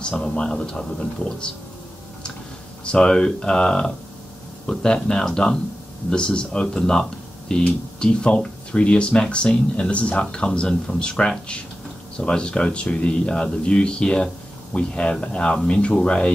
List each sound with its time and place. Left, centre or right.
0.0 s speech: centre
3.0 s speech: centre